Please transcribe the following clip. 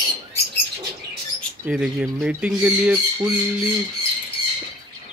ये देखिए मीटिंग के लिए फुल्ली।